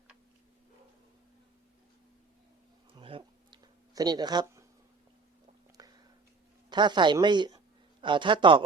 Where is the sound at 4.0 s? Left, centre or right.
Centre.